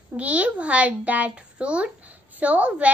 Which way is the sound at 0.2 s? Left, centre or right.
Centre.